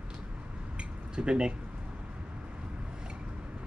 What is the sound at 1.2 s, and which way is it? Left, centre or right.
Speech, right.